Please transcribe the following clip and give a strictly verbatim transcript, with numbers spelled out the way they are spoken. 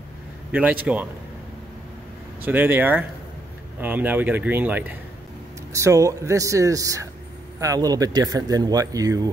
Your lights go on. So there they are. Um, now we got a green light. So this is a little bit different than what you